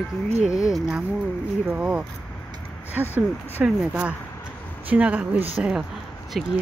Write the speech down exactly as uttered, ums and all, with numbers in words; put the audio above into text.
여기 위에 나무 위로 사슴 설매가 지나가고 있어요. 저기.